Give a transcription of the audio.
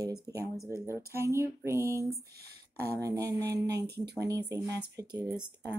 Davis began was with little tiny rings, and then in 1920s they mass produced.